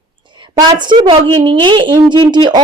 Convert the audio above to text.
5টি বগি নিয়ে ইঞ্জিনটি।